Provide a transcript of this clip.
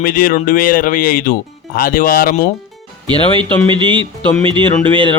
9/2025 ఆదివారము, 29/9/2025.